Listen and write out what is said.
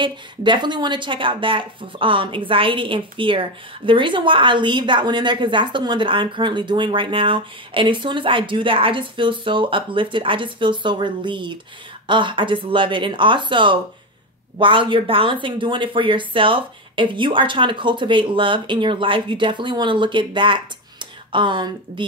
Definitely want to check out that anxiety and fear. The reason why I leave that one in there, because that's the one that I'm currently doing right now. And as soon as I do that, I just feel so uplifted. I just feel so relieved. I just love it. And also, while you're balancing doing it for yourself, if you are trying to cultivate love in your life, you definitely want to look at that, the